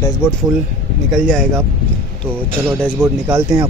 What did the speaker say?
Dashboard full निकल जाएगा, तो चलो डैशबोर्ड निकालते हैं।